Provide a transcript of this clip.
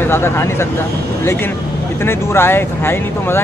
ज़्यादा खा नहीं सकता, लेकिन इतने दूर आए खाए नहीं तो मज़ा।